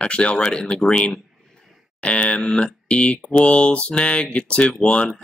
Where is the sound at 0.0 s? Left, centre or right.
Left.